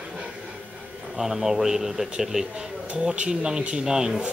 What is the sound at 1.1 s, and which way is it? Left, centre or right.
A man's voice, centre.